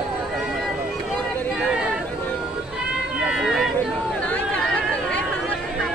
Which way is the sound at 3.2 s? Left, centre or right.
Centre.